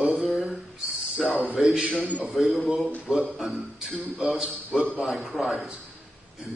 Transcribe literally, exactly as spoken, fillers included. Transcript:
Other salvation available but unto us, but by Christ. And